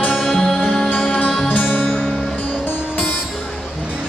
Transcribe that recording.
(no speech)